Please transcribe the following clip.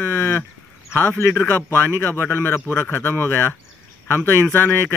Half litre का पानी का बोतल मेरा पूरा ख़त्म हो गया। हम तो इंसान है।